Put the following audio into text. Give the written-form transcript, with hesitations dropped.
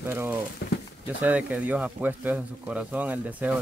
Pero yo sé de que Dios ha puesto eso en su corazón, el deseo.